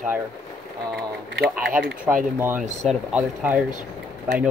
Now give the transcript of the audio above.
Tire. Though I haven't tried them on a set of other tires, but I know